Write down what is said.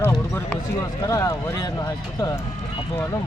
ಹುಡುಗರ ಖುಷಿಗೋಸ್ಕರ ಹೋರಿಯನ್ನು ಹಾಕಿಬಿಟ್ಟು ಹಬ್ಬವನ್ನು.